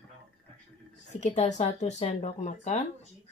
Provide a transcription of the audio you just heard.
Sekitar 1 sendok makan.